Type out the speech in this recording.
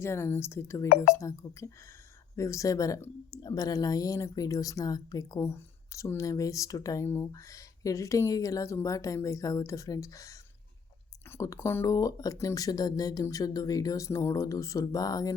ಬೇಜಾರು ಅನ್ನಿಸ್ತಿತ್ತು ವೀಡಿಯೋಸ್ನ ಹಾಕೋಕ್ಕೆ. ವ್ಯೂಸೇ ಬರಲ್ಲ, ಏನಕ್ಕೆ ವೀಡಿಯೋಸ್ನ ಹಾಕಬೇಕು, ಸುಮ್ಮನೆ ವೇಸ್ಟು ಟೈಮು. ಎಡಿಟಿಂಗಿಗೆಲ್ಲ ತುಂಬ ಟೈಮ್ ಬೇಕಾಗುತ್ತೆ ಫ್ರೆಂಡ್ಸ್. ಕುತ್ಕೊಂಡು 10 ನಿಮಿಷದ 15 ನಿಮಿಷದ್ದು ವೀಡಿಯೋಸ್ ನೋಡೋದು ಸುಲಭ. ಹಾಗೆ.